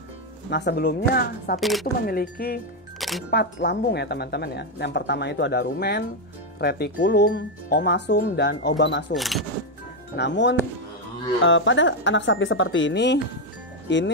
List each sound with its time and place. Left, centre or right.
0.5 s speech: left
1.6 s speech: centre
2.0 s speech: left
3.0 s music: centre
3.3 s speech: left
9.1 s speech: centre
10.1 s speech: left